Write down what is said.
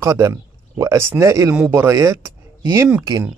قدم وأثناء المباريات يمكن.